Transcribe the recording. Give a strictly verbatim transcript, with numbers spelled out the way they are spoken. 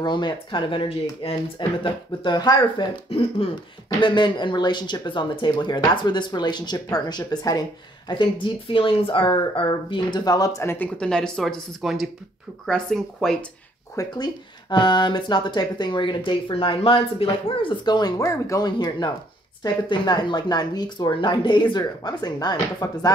Romance kind of energy, and and with the with the Hierophant, commitment and relationship is on the table here. That's where this relationship partnership is heading. I think deep feelings are, are being developed, and I think with the Knight of Swords, this is going to be progressing quite quickly. Um, it's not the type of thing where you're gonna date for nine months and be like, where is this going? Where are we going here? No. It's the type of thing that in like nine weeks or nine days, or why am I saying nine? What the fuck does that